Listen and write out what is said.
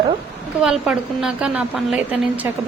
ఇంకా వాళ్ళు పడుకున్నాక నా పనులు అయితే నేను చక్క.